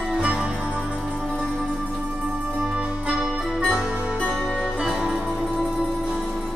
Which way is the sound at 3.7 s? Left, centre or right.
Right.